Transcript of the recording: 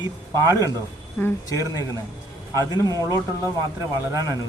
ഈ പാട് കണ്ടോ ചേർന്നേക്കുന്നത്, അതിന് മുകളിലോട്ടുള്ള മാത്രമേ വളരാൻ.